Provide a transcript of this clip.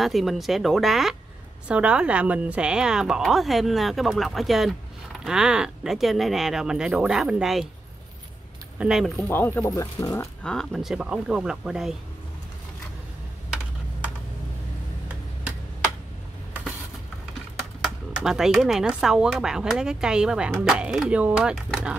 Thì mình sẽ đổ đá, sau đó là mình sẽ bỏ thêm cái bông lọc ở trên. Để trên đây nè, rồi mình để đổ đá bên đây. Bên đây mình cũng bỏ một cái bông lọc nữa. Đó, mình sẽ bỏ một cái bông lọc vào đây. Mà tại vì cái này nó sâu á, các bạn phải lấy cái cây các bạn để vô á.